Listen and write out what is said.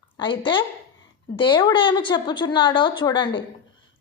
అయితే దేవుడేమి చెప్పుచున్నాడో చూడండి.